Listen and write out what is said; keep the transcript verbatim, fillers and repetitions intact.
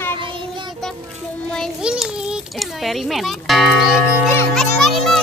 Hari ini kita mau main ini. Kita Eksperimen. Eksperimen.